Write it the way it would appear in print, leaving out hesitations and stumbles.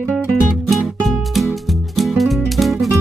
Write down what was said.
(no speech)